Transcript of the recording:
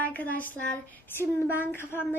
Arkadaşlar, şimdi ben kafamda